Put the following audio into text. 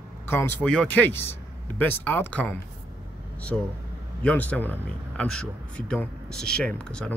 comes for your case, the best outcome. So you understand what I mean, I'm sure. If you don't, it's a shame, because I don't.